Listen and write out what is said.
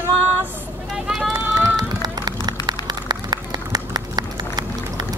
ます。